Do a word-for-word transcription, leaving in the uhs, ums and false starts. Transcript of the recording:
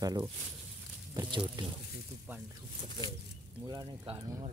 Kalau berjodoh. Ketutupan suket. Mulane gak.